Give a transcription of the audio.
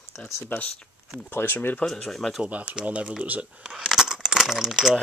That's the best place for me to put it, is right in my toolbox where I'll never lose it. So let me go